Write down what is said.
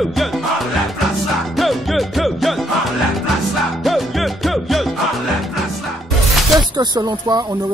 Anlè plas-la. Anlè plas-la. Anlè plas-la. Qu'est-ce que, selon toi, on aurait